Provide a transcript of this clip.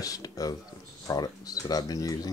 Of products that I've been using.